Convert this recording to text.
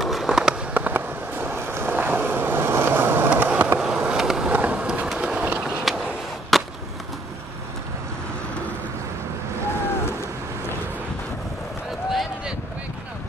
I just landed it quick enough.